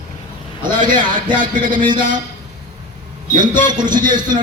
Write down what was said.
అలాగే ఆధ్యాత్మికత మీద ఎంతో కృషి చేస్తున్న.